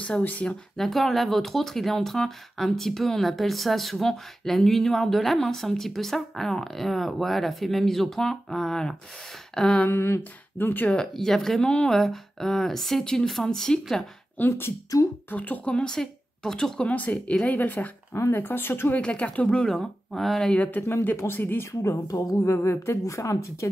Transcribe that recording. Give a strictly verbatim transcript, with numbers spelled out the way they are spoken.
Ça aussi, hein. D'accord? Là, votre autre, il est en train, un petit peu, on appelle ça souvent la nuit noire de l'âme, hein, c'est un petit peu ça. Alors, euh, voilà, fait ma mise au point, voilà. Euh, donc, euh, il y a vraiment, euh, euh, c'est une fin de cycle, on quitte tout pour tout recommencer, pour tout recommencer. Et là, il va le faire, hein, d'accord? Surtout avec la carte bleue, là. Hein. Voilà, il va peut-être même dépenser des sous, là, pour vous, il va peut-être vous faire un petit cadeau.